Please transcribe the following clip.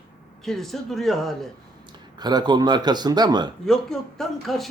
Kilise duruyor hali. Karakolun arkasında mı? Yok yok, tam karşı.